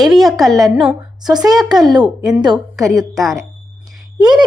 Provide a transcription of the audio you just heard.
ದೇವಿಯ ಕಲ್ಲನ್ನು ಸೊಸೆಯ ಕಲ್ಲು ಎಂದು ಕರೆಯುತ್ತಾರೆ. ಏನಕ್ಕೆ?